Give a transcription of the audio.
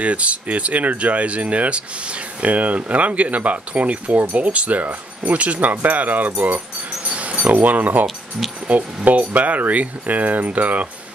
It's energizing this, and I'm getting about 24 volts there, which is not bad out of a 1.5 volt battery. And